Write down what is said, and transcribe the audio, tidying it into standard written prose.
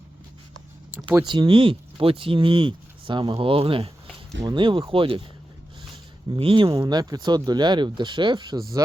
По ціні, саме головне, вони виходять мінімум на 500 долярів дешевше за.